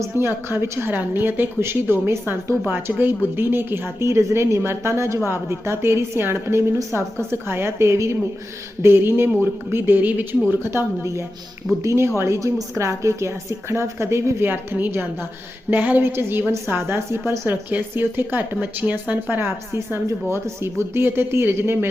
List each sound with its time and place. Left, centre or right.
0.0 s a woman's voice: right
19.4 s a woman's voice: right